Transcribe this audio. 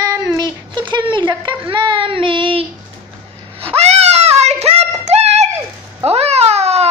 Mommy. Timmy, look at Mommy. Aye, aye, Captain! Aye.